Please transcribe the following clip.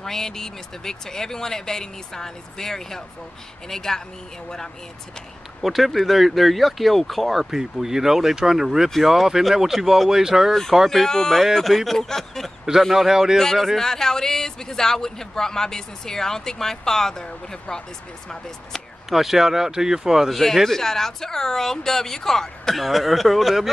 Randy, Mr. Victor, everyone at Beatty Nissan is very helpful, and they got me in what I'm in today. Well, Tiffany, they're yucky old car people, you know. They're trying to rip you off. Isn't that what you've always heard? Car people, bad people? Is that not how it is out here? That is not how it is, because I wouldn't have brought my business here. I don't think my father would have brought my business here. I shout out to your father. Yes, shout out to Earl W. Carter. All right, Earl W.